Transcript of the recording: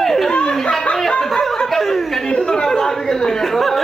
Ikat mo yan! Ikat mo kanino? Sabi ko sa'yo.